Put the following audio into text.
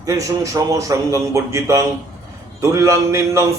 সম সঙ্গং বর্জিতং তুল্যং নিন্নং।